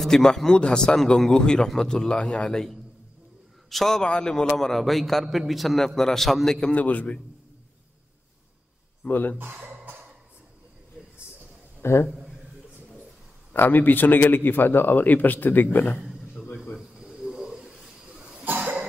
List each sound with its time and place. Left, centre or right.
0.0 s a man's voice: centre
3.7 s a man's voice: centre
6.7 s a man's voice: left
9.1 s a man's voice: left
9.5 s a sound: right
11.8 s a man's voice: left
13.5 s a man's voice: left
16.0 s a sound: centre
18.4 s cough: right